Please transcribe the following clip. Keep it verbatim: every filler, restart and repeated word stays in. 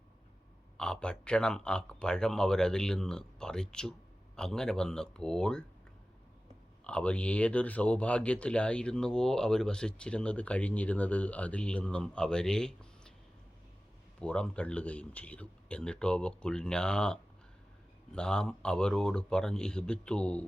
ആ ഭക്ഷണം, ആ പഴം അവരതിൽ നിന്ന് പറിച്ചു. അങ്ങനെ വന്നപ്പോൾ അവർ ഏതൊരു സൗഭാഗ്യത്തിലായിരുന്നുവോ അവർ വസിച്ചിരുന്നത്, കഴിഞ്ഞിരുന്നത്, അതിൽ നിന്നും അവരെ പുറം തള്ളുകയും ചെയ്തു. എന്നിട്ടോ വഖുൽനാ, നാം അവരോട് പറഞ്ഞു, ഇഹ്ബിത്തു.